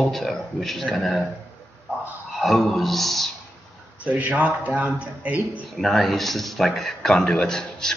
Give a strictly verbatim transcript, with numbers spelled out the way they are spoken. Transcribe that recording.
Water, which is gonna hose. So Jacques down to eight. No, he's just like, can't do it.